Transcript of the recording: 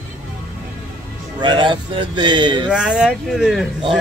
Right after this. Right after this.